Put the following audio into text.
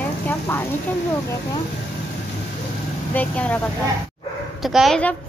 क्या पानी चालू हो गया क्या? बैक कैमरा करता हूँ। तो गाइस अब।